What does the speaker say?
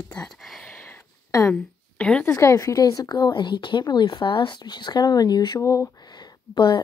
That. I heard of this guy a few days ago, and he came really fast, which is kind of unusual, but.